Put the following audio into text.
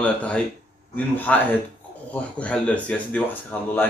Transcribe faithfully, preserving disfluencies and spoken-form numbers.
Tahay nin waxaa ahayd ku xeel dheer siyaasaddii waxaas ka hadlo.